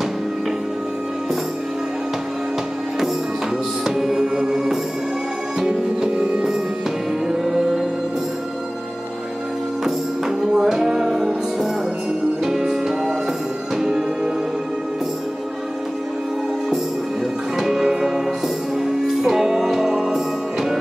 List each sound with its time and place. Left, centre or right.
3.8 s music: centre
9.8 s music: centre
12.4 s music: centre
17.6 s music: centre